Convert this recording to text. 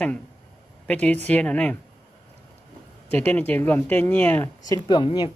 xeem 31 txhiab no ne. Ces tej no ces luam tej nyiaj xib pwm nyiaj.